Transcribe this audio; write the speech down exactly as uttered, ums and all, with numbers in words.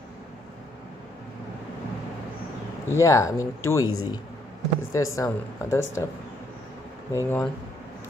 Yeah, I mean, too easy. Is there some other stuff going on?